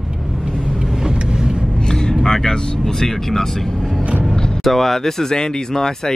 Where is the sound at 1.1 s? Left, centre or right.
Right.